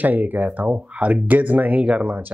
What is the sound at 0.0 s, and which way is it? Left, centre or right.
Speech, right.